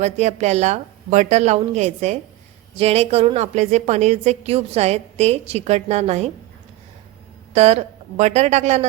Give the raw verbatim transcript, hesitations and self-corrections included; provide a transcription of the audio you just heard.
वरती आपल्याला बटर लावून घ्यायचं आहे, जेणेकरून आपले जे पनीरचे क्यूब्स आहेत ते चिकटणार नाही. तर बटर टाकल्यानंतर.